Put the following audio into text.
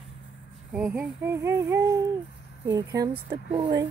Hey, hey, hey, hey, hey. Here comes the boy.